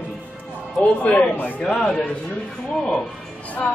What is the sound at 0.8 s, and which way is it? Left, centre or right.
Speech, left.